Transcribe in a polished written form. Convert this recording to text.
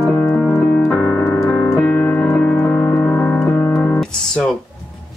It's so.